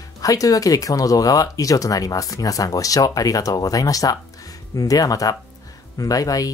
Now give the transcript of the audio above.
はい、というわけで今日の動画は以上となります。皆さんご視聴ありがとうございました。ではまた。バイバイ。